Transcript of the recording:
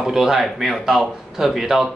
不多，它也没有到特别到。